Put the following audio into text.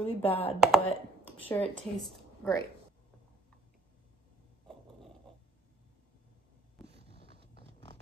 Really bad, but I'm sure it tastes great.